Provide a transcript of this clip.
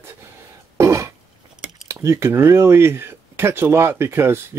You can really catch a lot because